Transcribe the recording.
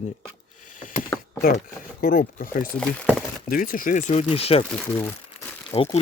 Так, коробка хай собі. Дивіться, що я сьогодні ще купив. Окуляри.